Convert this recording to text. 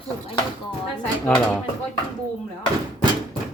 ถูกไอ้นี่ก่อน ถ้าใส่ตัวนี้มันก็ยิ่งบูมแล้ว